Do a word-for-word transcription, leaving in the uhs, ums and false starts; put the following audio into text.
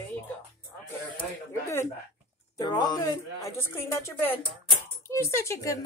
There you go. Okay. You're good. They're all good. I just cleaned out your bed. You're such a good